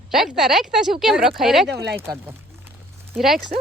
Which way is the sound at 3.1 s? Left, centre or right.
Centre.